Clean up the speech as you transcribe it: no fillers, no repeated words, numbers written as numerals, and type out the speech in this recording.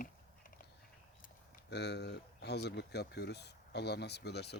Hazırlık yapıyoruz. Allah nasip ederse.